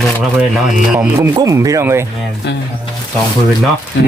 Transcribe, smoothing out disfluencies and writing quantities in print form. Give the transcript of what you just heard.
เราบ่ได้เนาะอันนี้เนาะ หอมกุ้มๆ พี่น้องเอ้ย แม่น สองผืนเนาะ